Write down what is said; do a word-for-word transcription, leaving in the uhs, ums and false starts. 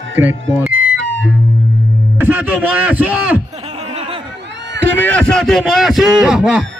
Great ball. আছাতো মই আছো, তুমি আছাতো মই আছো। বাহ বাহ।